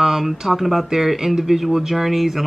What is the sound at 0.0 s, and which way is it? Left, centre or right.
Speech, centre.